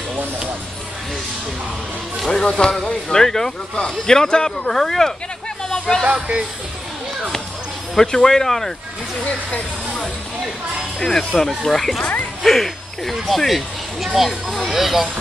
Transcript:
There you go, Tyler. There you go. There you go. Get on top. Get on top of her. Hurry up. Get up quick, mama, brother. Kate. Put your weight on her. Use your hips, Kate. Use your hips. Man, that sun is bright. Can't even see. Come on. There you go.